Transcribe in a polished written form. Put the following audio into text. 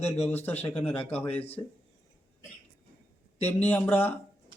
ব্যবস্থা সেখানে রাখা হয়েছে। তেমনি আমরা।